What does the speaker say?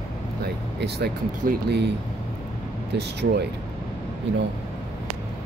Like, it's like completely destroyed, you know.